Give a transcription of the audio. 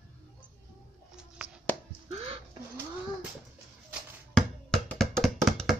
Ball.